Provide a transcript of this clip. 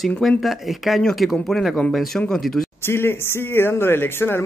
50 escaños que componen la Convención Constituyente. Chile sigue dando la elección al